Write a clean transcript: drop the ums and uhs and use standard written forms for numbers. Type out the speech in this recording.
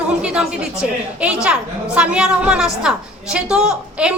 হুমকি ধমকি দিচ্ছে। HR Samia Rahman আস্থা, সে তো।